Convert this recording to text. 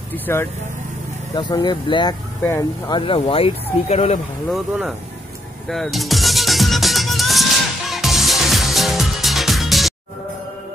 T shirt, তার সঙ্গে black pant, আর একটা হোয়াইট স্নিকার হলে ভালো হতো না এটা।